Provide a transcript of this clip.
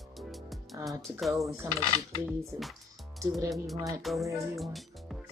to go and come as you please and do whatever you want, go wherever you want.